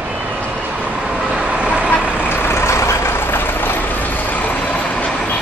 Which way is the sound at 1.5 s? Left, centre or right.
Right.